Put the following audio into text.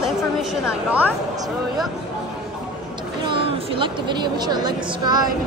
The information I got. So yep. You know, if you liked the video, make sure to like and subscribe.